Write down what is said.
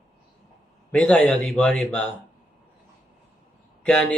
မိစ္ဆာရာသီဖွားတွေမှာကံ